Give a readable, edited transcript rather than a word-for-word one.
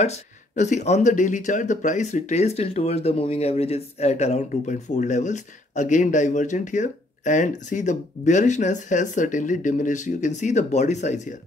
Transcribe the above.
Now see, on the daily chart, the price retraced till towards the moving averages at around 2.4 levels. Again divergent here. And see, the bearishness has certainly diminished. You can see the body size here.